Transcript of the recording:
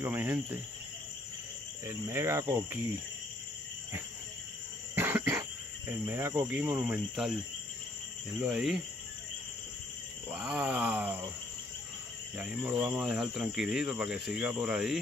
Mi gente, el mega coquí. El mega coquí monumental. Mírenlo ahí. ¡Wow! Ya mismo lo vamos a dejar tranquilito para que siga por ahí.